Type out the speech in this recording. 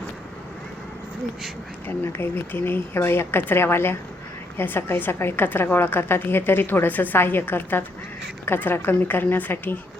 त्यांना काही भीती नाही. हे बघा, या कचऱ्यावाल्या, या सकाळी सकाळी कचरा गोळा करतात. हे तरी थोडंसं सहाय्य करतात कचरा कमी करण्यासाठी.